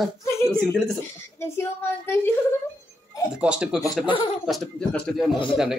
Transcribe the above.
সিম দিলে তো কষ্ট কই, কষ্ট না, কষ্ট কষ্ট দিয়ে মনে হয়।